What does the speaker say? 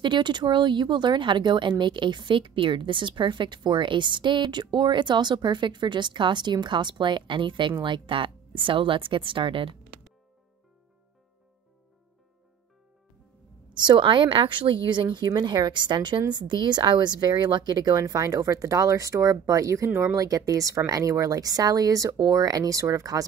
Video tutorial, you will learn how to go and make a fake beard. This is perfect for a stage, or it's also perfect for just costume, cosplay, anything like that. So let's get started. So I am actually using human hair extensions. These I was very lucky to go and find over at the dollar store, but you can normally get these from anywhere like Sally's or any sort of cosmetic.